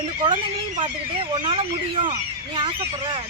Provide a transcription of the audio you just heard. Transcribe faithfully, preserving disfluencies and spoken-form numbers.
ரெண்டு குழந்தைங்களையும் பார்த்துக்கிட்டு உன்னால முடியும், நீ ஆசைப்படுற.